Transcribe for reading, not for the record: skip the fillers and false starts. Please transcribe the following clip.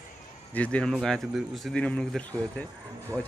जिस दिन हम लोग आए थे उसी दिन हम लोग इधर सोए थे। तो।